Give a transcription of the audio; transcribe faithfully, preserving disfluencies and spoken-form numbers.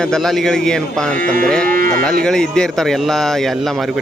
ದಲ್ಲಾಳಿಗಳಿಗೆ ಏನಪ್ಪ ಅಂತಂದರೆ, ದಲ್ಲಾಳಿಗಳು ಇದ್ದೇ ಇರ್ತಾರೆ ಎಲ್ಲ ಎಲ್ಲ ಮಾರುಕಟ್ಟೆ.